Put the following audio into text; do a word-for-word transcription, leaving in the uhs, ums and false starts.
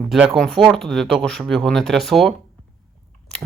Для комфорту, для того, щоб його не трясло.